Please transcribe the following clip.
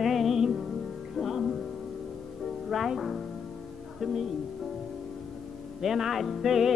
Come right to me. Then I said.